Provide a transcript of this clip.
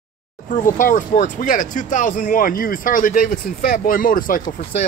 Approval Powersports. We got a 2001 used Harley Davidson Fat Boy motorcycle for sale.